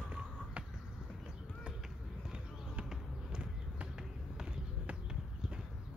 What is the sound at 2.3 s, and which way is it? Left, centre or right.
Basketball bounce, right.